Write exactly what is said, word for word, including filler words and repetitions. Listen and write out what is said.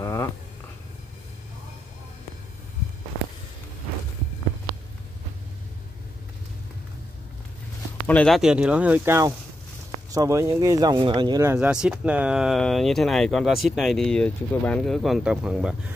Đó. Con này giá tiền thì nó hơi cao so với những cái dòng như là Zaxis như thế này. Con Zaxis này thì chúng tôi bán cứ còn tầm khoảng